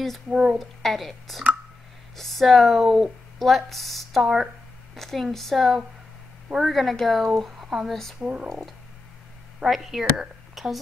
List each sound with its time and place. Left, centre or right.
0.3 s speech: centre
0.6 s speech: centre
7.5 s a sound: centre
7.9 s speech: centre
8.2 s speech: centre
8.5 s speech: centre
10.5 s whispering: centre